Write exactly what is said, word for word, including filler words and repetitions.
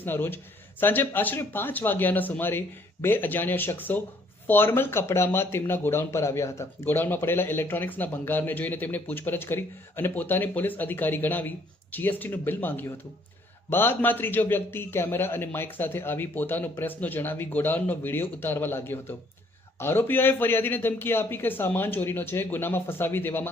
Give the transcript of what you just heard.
રોજ સાંજે આશરે પાંચ વાગ્યાના સુમારે બે અજાણ્યા શખ્સો ફોર્મલ કપડામાં તેમના ગોડાઉન પર આવ્યા હતા. ગોડાઉનમાં પડેલા ઇલેક્ટ્રોનિક્સના ભંગારને જોઈને તેમણે પૂછપરછ કરી અને પોતાને પોલીસ અધિકારી ગણાવી જીએસટીનું બિલ માંગ્યું હતું. બાદમાં ત્રીજો વ્યક્તિ કેમેરા અને માઇક સાથે આવી પોતાનો પ્રેસનો જણાવી ગોડાઉનનો વિડીયો ઉતારવા લાગ્યો હતો. આરોપીઓએ ફરિયાદીને ધમકી આપી કે સામાન ચોરીનો છે, ગુનામાં ફસાવી દેવામાં.